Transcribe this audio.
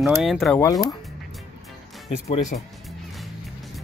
No entra o algo, es por eso.